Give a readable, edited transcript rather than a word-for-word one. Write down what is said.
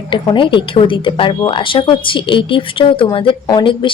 একটা কোণায় রেখেও দিতে পারবো। আশা করছি এই টিপসটাও তোমাদের অনেক বেশি।